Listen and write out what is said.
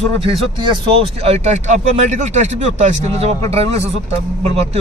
रुपये फीस होती है, 100 उसकी आई टेस्ट, आपका मेडिकल टेस्ट भी होता है इसके अंदर, जब आपका ड्राइविंग लाइसेंस होता है बनवाते।